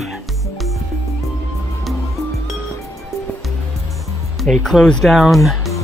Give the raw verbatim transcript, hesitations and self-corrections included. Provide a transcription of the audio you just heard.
A closed down.